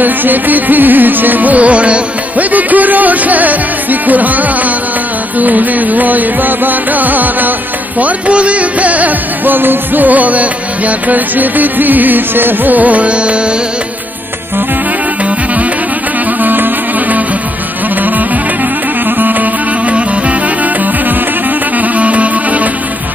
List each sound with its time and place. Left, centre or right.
0.0 s music: right
8.0 s music: right
21.9 s music: right